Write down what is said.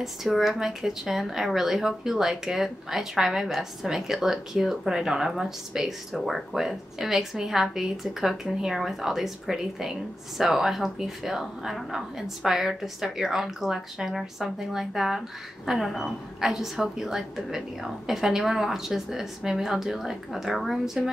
This tour of my kitchen. I really hope you like it. I try my best to make it look cute, but I don't have much space to work with. It makes me happy to cook in here with all these pretty things. So I hope you feel, I don't know, inspired to start your own collection or something like that. I don't know. I just hope you liked the video. If anyone watches this, maybe I'll do like other rooms in my